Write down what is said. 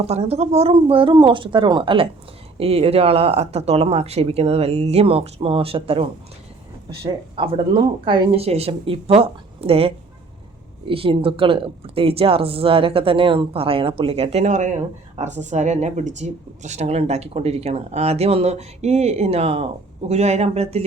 പറയുന്നതൊക്കെ വെറും വെറും മോശത്തരമാണ് അല്ലേ? ഈ ഒരാളെ അത്രത്തോളം ആക്ഷേപിക്കുന്നത് വലിയ മോശത്തരമാണ്. പക്ഷേ അവിടെ നിന്നും കഴിഞ്ഞ ശേഷം ഇപ്പോൾ ദേ ഈ ഹിന്ദുക്കൾ, പ്രത്യേകിച്ച് RSSകാരൊക്കെ തന്നെയാണ് പറയണ, പുള്ളിക്കാരത്തി തന്നെ പറയണത് RSSകാർ തന്നെ പിടിച്ച് പ്രശ്നങ്ങൾ ഉണ്ടാക്കിക്കൊണ്ടിരിക്കുകയാണ്. ആദ്യം ഒന്ന് ഈ പിന്നെ ഗുരുവായൂർ അമ്പലത്തിൽ.